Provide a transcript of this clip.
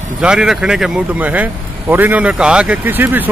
जारी रखने के मूड में है और इन्होंने कहा कि किसी भी।